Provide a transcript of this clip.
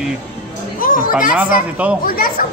Empanadas y todo. Oh, that's a